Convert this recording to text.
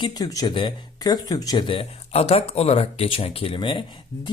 Türkçe'de, Köktürkçe'de adak olarak geçen kelime.